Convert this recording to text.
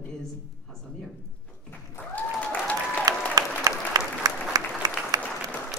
Is Hazamir.